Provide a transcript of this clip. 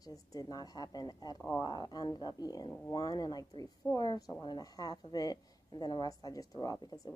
Just did not happen at all. I ended up eating one and like 3/4 or 1.5 of it, and then the rest I just threw out because it